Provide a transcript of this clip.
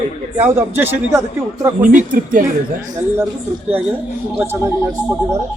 ಯಾವ್ದು ಅಬ್ಜೆಕ್ಷನ್ ಇದೆ ಅದಕ್ಕೆ ಉತ್ತರ ಕೊಟ್ಟು. ನಿಮಗೆ ತೃಪ್ತಿ ಆಗಿದೆ ಸರ್? ಎಲ್ಲರಿಗೂ ತೃಪ್ತಿಯಾಗಿದೆ. ತುಂಬ ಚೆನ್ನಾಗಿ ನಡೆಸ್ಕೊಟ್ಟಿದ್ದಾರೆ.